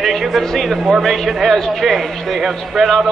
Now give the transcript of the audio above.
As you can see, the formation has changed. They have spread out a